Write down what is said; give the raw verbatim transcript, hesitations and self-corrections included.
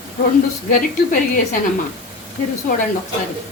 రెండు గరిట్లు పెరుగు వేసానమ్మా. పెరుగు చూడండి ఒకసారి.